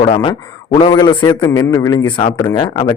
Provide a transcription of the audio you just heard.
போடாமல் உணவுகளை சேர்த்து மென்று விழுங்கி சாப்பிட்ருங்க. அந்த